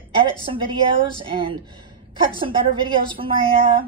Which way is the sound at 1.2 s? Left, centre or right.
Centre.